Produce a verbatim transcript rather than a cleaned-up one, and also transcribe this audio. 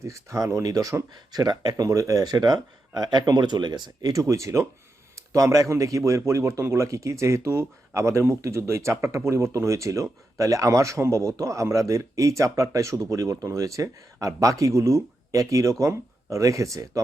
স্থান ও নিদর্শন, সেটা এক নম্বরে সেটা এক নম্বরে চলে গেছে। এইটুকুই ছিল। তো আমরা এখন দেখি বইয়ের পরিবর্তনগুলো কী কী। যেহেতু আমাদের মুক্তিযুদ্ধ এই চ্যাপ্টারটা পরিবর্তন হয়েছিল, তাহলে আমার সম্ভবত আমাদের এই চ্যাপ্টারটাই শুধু পরিবর্তন হয়েছে আর বাকিগুলো একই রকম রেখেছে। তো।